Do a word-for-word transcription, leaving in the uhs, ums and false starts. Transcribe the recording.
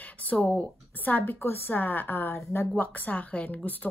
So, sabi ko sa uh, nag-wax sa akin, gusto